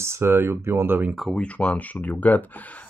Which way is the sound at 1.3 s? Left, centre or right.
Left.